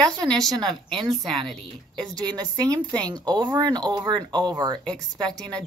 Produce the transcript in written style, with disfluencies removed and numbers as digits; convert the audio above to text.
Definition of insanity is doing the same thing over and over and over, expecting a